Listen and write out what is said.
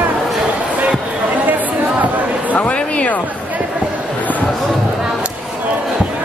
Amore mio!